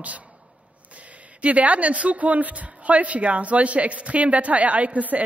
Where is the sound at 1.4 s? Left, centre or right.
Right.